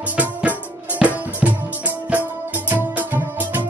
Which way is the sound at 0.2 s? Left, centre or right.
Centre.